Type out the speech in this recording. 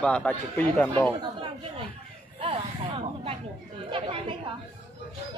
បាទដាច់ជាពីរតែម្ដង។